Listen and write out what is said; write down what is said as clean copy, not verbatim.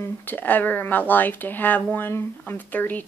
To ever in my life to have one. I'm 32.